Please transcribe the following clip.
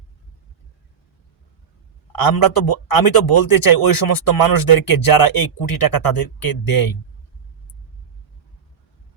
আমি তো বলতে চাই ওই সমস্ত মানুষদেরকে যারা এই কোটি টাকা তাদেরকে দেয়।